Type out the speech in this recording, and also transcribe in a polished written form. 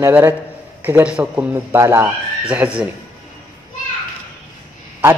ዝነበረት ክገድፈኩም ምባላ ዘሕዝን እዩ።